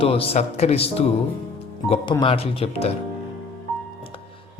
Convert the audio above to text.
సత్కరిస్తూ గొప్ప మాటలు చెప్తారు.